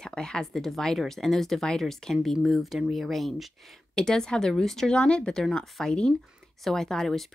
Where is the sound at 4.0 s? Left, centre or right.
Centre.